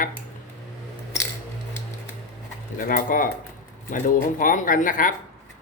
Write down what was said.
เดี๋ยวเราก็ มาดูพร้อมๆกันนะครับ